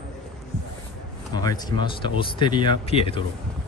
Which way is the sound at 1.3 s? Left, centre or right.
Centre.